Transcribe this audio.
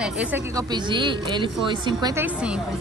Esse aqui que eu pedi, ele foi 55.